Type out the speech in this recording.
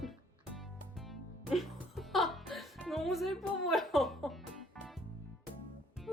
너무 슬퍼 보여.